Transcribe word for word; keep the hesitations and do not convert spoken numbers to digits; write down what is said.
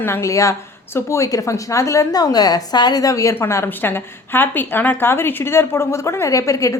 பண்ணாங்க இல்லையா, ஸோ பூ வைக்கிற ஃபங்க்ஷன், அதுலேருந்து அவங்க சாரீ தான் வியர் பண்ண ஆரம்பிச்சிட்டாங்க. ஹாப்பி. ஆனால் காவேரி சுடிதார் போடும்போது கூட நிறைய பேர் கேட்டு.